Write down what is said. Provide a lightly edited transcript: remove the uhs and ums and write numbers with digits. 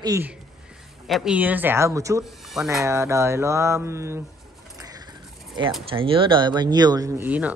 FI rẻ hơn một chút. Con này đời nó em chả nhớ đời bao nhiêu, ý nó.